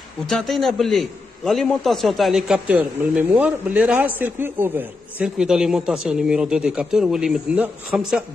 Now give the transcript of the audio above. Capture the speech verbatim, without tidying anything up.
وتعطينا باللي l'alimentation تاع les capteurs من ال mémoire باللي راها circuit ouvert. Circuit d'alimentation numéro deux des capteurs هو اللي مدنا خمسة.